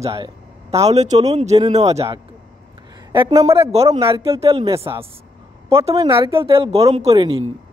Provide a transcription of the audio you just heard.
যায়। তাহলে চলুন জেনে নেওয়া যাক। ১ নম্বরে গরম নারকেল তেল ম্যাসাজ। প্রথমে নারকেল তেল গরম করে নিন।